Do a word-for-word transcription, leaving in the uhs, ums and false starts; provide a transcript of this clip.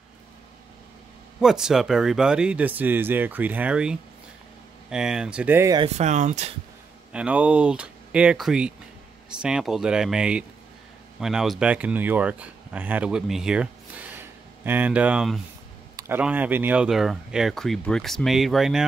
What's up, everybody? This is Aircrete Harry, and today I found an old Aircrete sample that I made when I was back in New York. I had it with me here, and um, I don't have any other Aircrete bricks made right now.